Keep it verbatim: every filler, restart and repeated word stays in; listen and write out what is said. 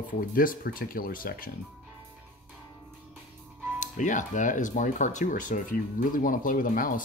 For this particular section. But yeah, that is Mario Kart Tour. So if you really want to play with a mouse,